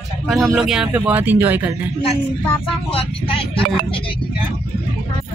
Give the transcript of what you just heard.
और हम लोग यहाँ पे बहुत इंजॉय कर रहे हैं। पापा।